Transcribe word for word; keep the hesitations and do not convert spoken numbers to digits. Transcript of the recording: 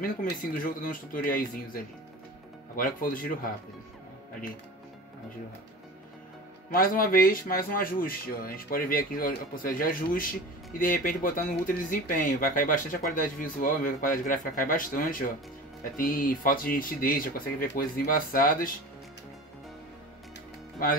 Bem no comecinho do jogo, tá dando uns tutoriaizinhos ali. Agora que foi do giro rápido. Ali. Um giro rápido. Mais uma vez, mais um ajuste, ó. A gente pode ver aqui a possibilidade de ajuste e de repente botar no ultra desempenho. Vai cair bastante a qualidade visual, a qualidade gráfica cai bastante, ó. Já tem falta de nitidez, já consegue ver coisas embaçadas. Mas